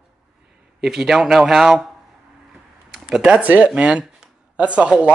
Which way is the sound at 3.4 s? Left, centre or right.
Right.